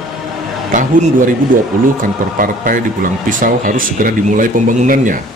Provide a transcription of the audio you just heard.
Tahun 2020 kantor partai di Pulang Pisau harus segera dimulai pembangunannya.